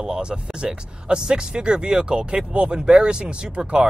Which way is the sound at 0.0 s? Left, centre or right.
Right.